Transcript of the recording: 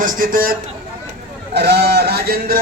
उपस्थित आहेत. राजेंद्र.